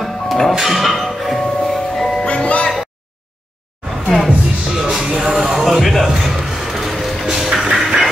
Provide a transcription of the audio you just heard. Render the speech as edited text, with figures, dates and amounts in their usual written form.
Ja.